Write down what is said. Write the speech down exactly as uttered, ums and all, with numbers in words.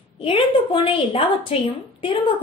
இழந்து போன எல்லாவற்றையும் திரும்ப